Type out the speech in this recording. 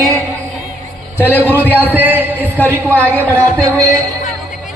चले गुरुदिया से इस कड़ी को आगे बढ़ाते हुए।